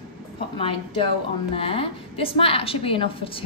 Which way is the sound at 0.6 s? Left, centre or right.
Centre.